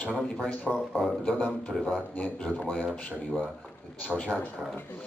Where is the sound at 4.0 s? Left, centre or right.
Left.